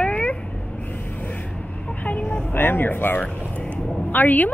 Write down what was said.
I'm hiding my flower. I am your flower. Are you